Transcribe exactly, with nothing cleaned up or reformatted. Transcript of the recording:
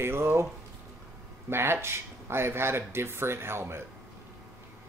Halo match, I have had a different helmet.